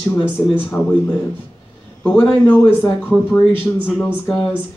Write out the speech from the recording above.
To us and is how we live. But what I know is that corporations and those guys.